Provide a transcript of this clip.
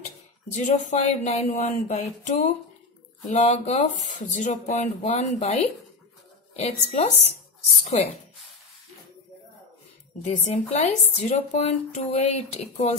0591 by 2 log of 0.1 by h plus square. This implies 0.28 equals